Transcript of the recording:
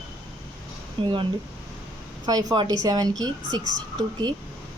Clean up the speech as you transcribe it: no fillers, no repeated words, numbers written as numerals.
ఇదిగోండి, 5:47కి, 6:2కి.